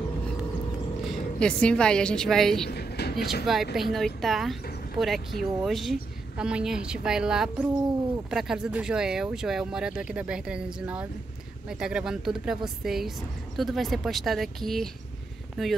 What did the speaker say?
E assim vai, a gente vai pernoitar por aqui hoje. Amanhã a gente vai lá pra casa do Joel. Joel, morador aqui da BR-309. Vai estar gravando tudo pra vocês. Tudo vai ser postado aqui no YouTube.